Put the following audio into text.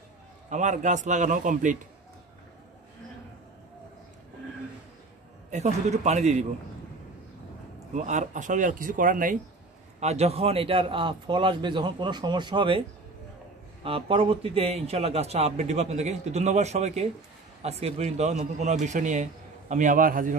আমার গাছ লাগানো কমপ্লিট। এখন শুধু একটু পানি দিয়ে দিব, আর আসলে আর কিছু করার নাই। আর যখন এটার ফল আসবে, যখন কোনো সমস্যা হবে, পরবর্তীতে ইনশাআল্লাহ গাছটা আপডেট দিব আপনাদেরকে। তো ধন্যবাদ সবাইকে। আজকে পর্যন্ত নতুন কোনো বিষয় নিয়ে আমি আবার হাজির।